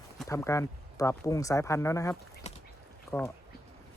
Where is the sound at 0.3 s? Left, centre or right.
Centre.